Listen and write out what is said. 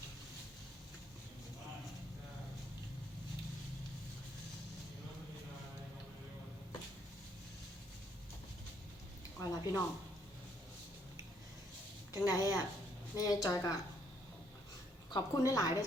เอาล่ะพี่น้อง จังใดอะแม่จอยก็ ขอบคุณหลายๆเด้อ